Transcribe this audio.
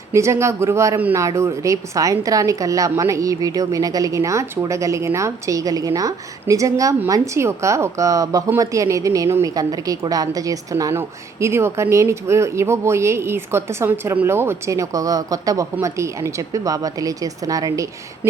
నిజంగా గురువారం నాడు రేపు సాయంత్రానికల్లా మన ఈ వీడియో వినగలిగినా, చూడగలిగినా, చేయగలిగినా నిజంగా మంచి ఒక బహుమతి అనేది నేను మీకు అందరికీ కూడా అందజేస్తున్నాను. ఇది ఒక నేను ఇవ్వబోయే ఈ కొత్త సంవత్సరంలో వచ్చే ఒక కొత్త బహుమతి అని చెప్పి బాబా తెలియజేస్తున్నారండి.